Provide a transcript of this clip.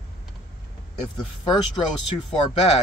If the first row is too far back,